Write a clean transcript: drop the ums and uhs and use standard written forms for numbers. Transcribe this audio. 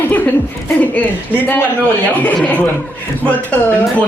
อื่นๆ ลิ้นพวนไปหมดแล้ว ลิ้นพวน เบอร์เธอ ลิ้นพวน